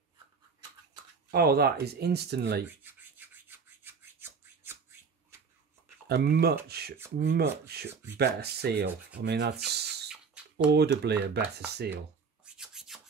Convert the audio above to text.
Oh, that is instantly a much, much better seal. I mean, that's audibly a better seal.